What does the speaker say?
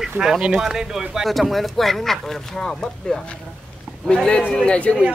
Đón đi. Trong ấy nó quen với mặt rồi làm sao mất được. Mình lên ngày trước mình.